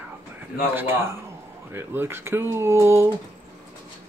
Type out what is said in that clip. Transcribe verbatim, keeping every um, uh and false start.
Not a lot. Cool. It looks cool.